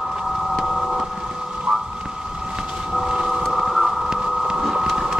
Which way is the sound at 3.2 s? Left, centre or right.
Right.